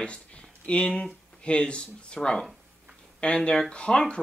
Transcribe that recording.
In his throne. And their conquerors.